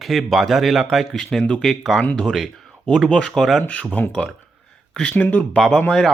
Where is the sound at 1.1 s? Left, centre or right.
Centre.